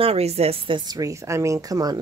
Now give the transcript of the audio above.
Not resist this wreath. I mean, come on.